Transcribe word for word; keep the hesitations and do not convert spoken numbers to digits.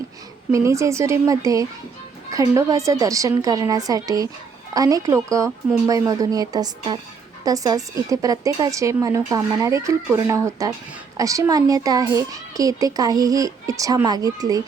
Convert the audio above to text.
Mini जेजुरीमध्ये खंडोबाचं दर्शन करण्यासाठी अनेक लोक मुंबईमधून येत असतात. तसंच इथे प्रत्येकाचे मनोकामना देखील पूर्ण होतात. अशी मान्यता आहे की इथे काहीही इच्छा मागितली.